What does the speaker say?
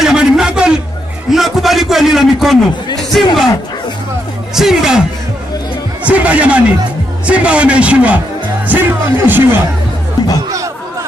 Jamani, mnakubali goli la mikono. Simba, Simba, Simba jamani, Simba wameishiwa, Simba wameishiwa. Simba.